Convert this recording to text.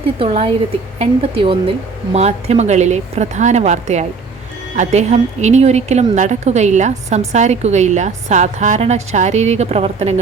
1981-ൽ മാധ്യമങ്ങളിലെ പ്രധാന വാർത്തയായി. അദ്ദേഹം ഇനിയൊരിക്കലും നടക്കുകയില്ല, സംസാരിക്കുകയില്ല, സാധാരണ ശാരീരിക പ്രവർത്തനങ്ങൾ.